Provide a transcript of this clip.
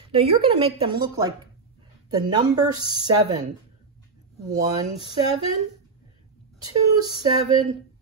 Now you're going to make them look like the number 7. 1, 7, 2, 7,